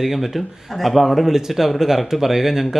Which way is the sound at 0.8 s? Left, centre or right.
Centre.